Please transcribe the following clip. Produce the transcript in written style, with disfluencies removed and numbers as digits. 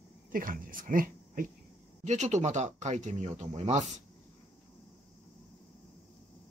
って感じですかね。はい。じゃあちょっとまた書いてみようと思います。